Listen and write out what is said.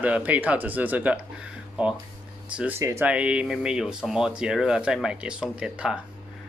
的配套只是这个哦，迟些在妹妹有什么节日啊，再买给送给她。